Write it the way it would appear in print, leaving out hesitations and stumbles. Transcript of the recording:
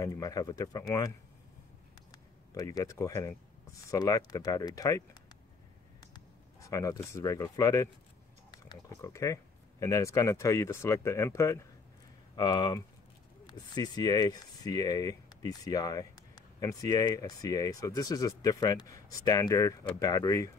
You might have a different one, but you get to go ahead and select the battery type. So I know this is regular flooded, so I'm gonna click OK. And then it's gonna tell you to select the input. CCA, CA, BCI, MCA, SCA. So this is a different standard of battery.